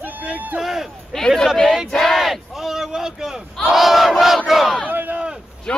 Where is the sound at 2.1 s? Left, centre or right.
Centre.